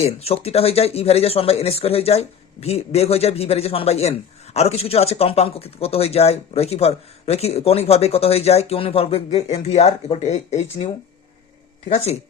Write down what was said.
N। শক্তিটা হয়ে যায় E varies one by N square হয়ে যায়, ভি বেগ হয়ে যায় V varies one by N। আরও কিছু কিছু আছে, কম্পাঙ্ক কত হয়ে যায়, রৈখিক কৌণিক ভরবেগ কত হয়ে যায়, কৌণিক ভরবেগ m v r equal to h nu, ঠিক আছে?